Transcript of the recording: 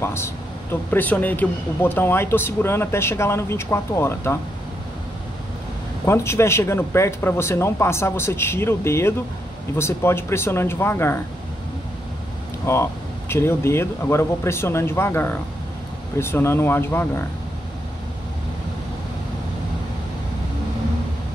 Passo. Pressionei aqui o botão A e tô segurando até chegar lá no 24 horas, tá? Quando estiver chegando perto, para você não passar, você tira o dedo e você pode ir pressionando devagar. Ó, tirei o dedo, agora eu vou pressionando devagar, ó. Pressionando o A devagar.